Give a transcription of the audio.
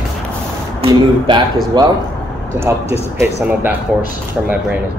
be moved back as well to help dissipate some of that force from my brain as well.